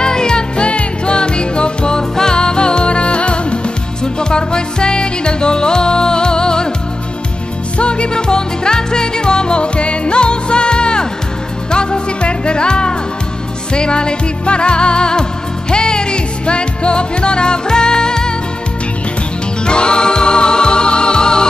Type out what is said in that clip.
Stai attento amico, por favore, sul tuo corpo i segni del dolore, solchi profondi, tracce di un uomo che non sa cosa si perderà se male ti farà e rispetto più non avrà. No!